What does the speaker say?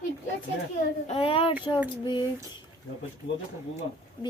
Video çekiyorum. Eğer çok büyük Yapacak kullanacaksan kullan.